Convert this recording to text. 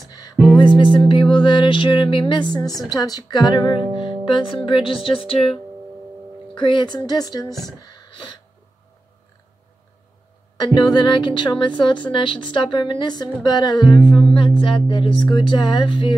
Always missing people that I shouldn't be missing. Sometimes you gotta burn some bridges just to create some distance. I know that I control my thoughts and I should stop reminiscing, but I learned from my dad that it's good to have feelings.